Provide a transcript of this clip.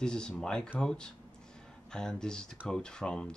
This is my code, and this is the code from